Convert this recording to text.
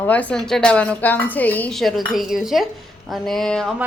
વાસણ ચડાવવાનું કામ છે એ શરૂ થઈ ગયું છે અને અમારે.